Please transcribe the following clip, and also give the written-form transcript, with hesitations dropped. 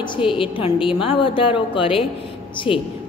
છે એ ઠંડીમાં વધારો કરે છે.